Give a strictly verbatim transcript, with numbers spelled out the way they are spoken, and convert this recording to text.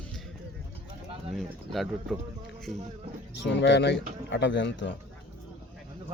আমি লাড্ডুর টোপ এই সুমন ভাই, আটা দেন তো।